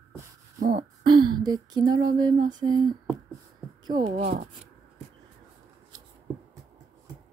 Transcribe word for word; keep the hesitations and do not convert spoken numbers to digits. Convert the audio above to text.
もうデッキ並べません。今日は。